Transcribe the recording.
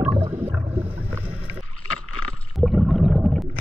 (no speech)